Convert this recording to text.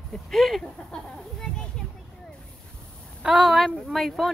He's like, I can't pick you up. Oh, my phone.